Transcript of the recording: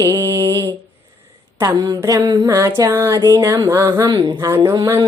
తం బ్రహ్మచారిణమహం.